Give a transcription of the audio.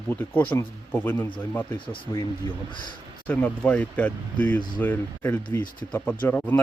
Бути, кожен повинен займатися своїм ділом. Це на 2,5 дизель L200 та Pajero. В